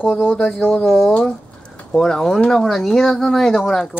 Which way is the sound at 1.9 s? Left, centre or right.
Centre.